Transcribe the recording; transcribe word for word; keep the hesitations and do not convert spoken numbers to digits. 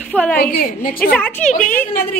For life. It's Okay, next one. Okay, actually day. There's another.